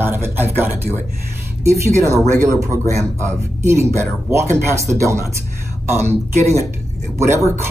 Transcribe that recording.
Out of it, I've got to do it. If you get on a regular program of eating better, walking past the donuts, getting whatever.